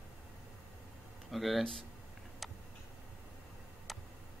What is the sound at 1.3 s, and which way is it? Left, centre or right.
Speech, centre.